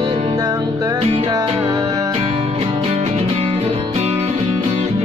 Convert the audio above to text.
Ng kanta.